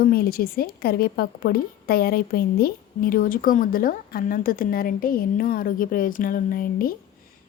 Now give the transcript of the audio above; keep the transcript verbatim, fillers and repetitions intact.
మేలు చేసే కరివేపాకు పొడి తయారైపోయింది. నీ రోజుకో ముద్దలో అన్నంతో తిన్నారంటే ఎన్నో ఆరోగ్య ప్రయోజనాలు ఉన్నాయండి.